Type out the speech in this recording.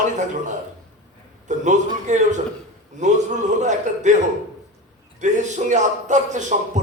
থাকলো না আর। তো নজরুলকে, নজরুল হলো একটা দেহ, দেহের সঙ্গে আত্মার যে সম্পর্ক।